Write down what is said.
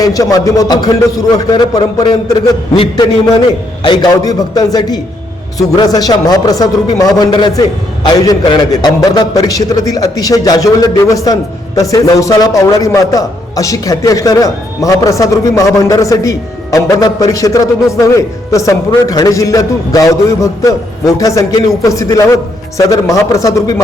यांच्या माध्यमातून अखंड सुरू असणाऱ्या परंपरेअंतर्गत नित्य नियमाने आई गावदेवी भक्तांसाठी सुग्रास अशा महाप्रसाद रूपी महाभंडाऱ्याचे आयोजन करण्यात येते. अंबरनाथ परिक्षेत्रातील अतिशय जाज्वल्य देवस्थान तसेच नवसाला पावणारी माता अशी ख्याती असणाऱ्या महाप्रसाद रूपी महाभंडाऱ्यासाठी अंबरनाथ परिक्षेत्रातूनच नव्हे तर संपूर्ण ठाणे जिल्ह्यातून गावदेवी भक्त मोठ्या संख्येने उपस्थिती लावत सदर महाप्रसाद रूपी.